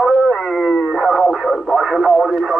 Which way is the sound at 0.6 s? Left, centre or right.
Centre.